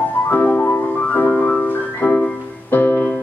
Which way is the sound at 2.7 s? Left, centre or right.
Left.